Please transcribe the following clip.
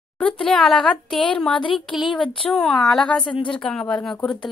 குருத்துலேயே அழகா தேர் மாதிரி கிளி வச்சும் அழகா செஞ்சுருக்காங்க பாருங்க. குருத்துல.